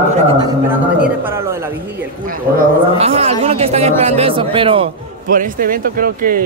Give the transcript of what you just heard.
Están esperando venir para lo de la vigilia, el culto. Ajá, algunos que están esperando eso, pero por este evento creo que.